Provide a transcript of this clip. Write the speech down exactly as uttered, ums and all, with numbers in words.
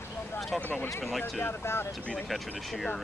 Just talk about what it's been like to, to be the catcher this year.